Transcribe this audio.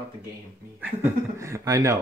Not the game, me. I know.